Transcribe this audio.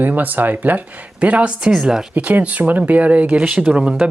Uyuma sahipler. Biraz tizler. İki enstrümanın bir araya gelişi durumunda.